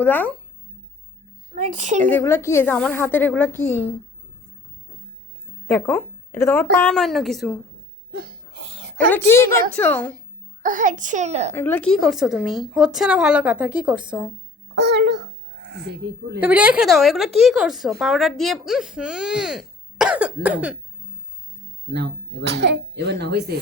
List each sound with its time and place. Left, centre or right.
0.0 s a woman's voice: centre
1.5 s a child's voice: right
2.0 s a woman's voice: centre
5.6 s a woman's voice: centre
8.1 s a sound: right
9.0 s a woman's voice: centre
10.6 s a child's voice: right
11.5 s a woman's voice: centre
14.8 s speech: right
16.4 s a woman's voice: centre
21.8 s speech: right